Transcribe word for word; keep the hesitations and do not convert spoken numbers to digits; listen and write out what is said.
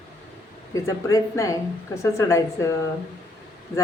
तिचा प्रयत्न आहे कसं चढायचं.